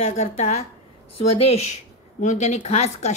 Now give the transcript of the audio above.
करता स्वदेश म्हणून त्यांनी खास.